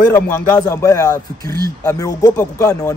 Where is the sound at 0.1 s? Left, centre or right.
Centre.